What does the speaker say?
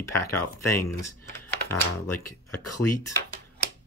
Packout things, like a cleat.